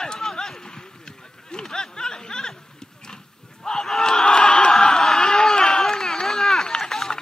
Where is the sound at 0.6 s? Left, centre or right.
Left.